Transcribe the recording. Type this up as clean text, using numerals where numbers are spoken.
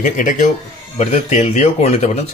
এটা কেউ বাড়িতে তেল দিয়েও করে নিতে পারেন।